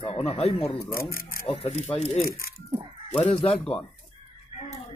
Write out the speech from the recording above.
On a high moral ground of 35A. Where has that gone?